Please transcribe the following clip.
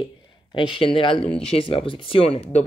Riscenderà all'undicesima posizione dopo.